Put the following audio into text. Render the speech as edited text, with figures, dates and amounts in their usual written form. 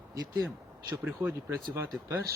І тим, що приходять працювати вперше.